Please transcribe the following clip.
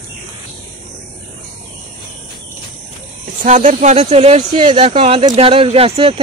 ছাদের পাড়ে চলে এসেছি। দেখো আমাদের ঢেঁড়স গাছে।